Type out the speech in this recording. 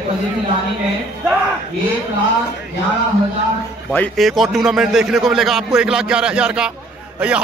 भाई एक और टूर्नामेंट देखने को मिलेगा आपको 1,11,000 का।